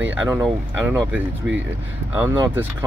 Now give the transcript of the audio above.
I don't know if it's really, I don't know if this.